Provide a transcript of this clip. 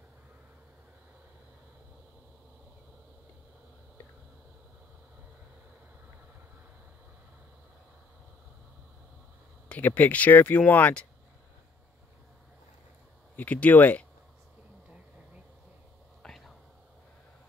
Take a picture if you want. You could do it. It's getting darker right there. I know.